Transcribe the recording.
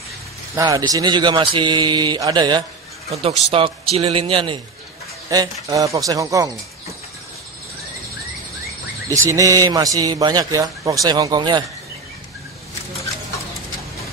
Nah, di sini juga masih ada ya untuk stok cililinnya nih. Poksai Hongkong. Di sini masih banyak ya poksai Hongkongnya.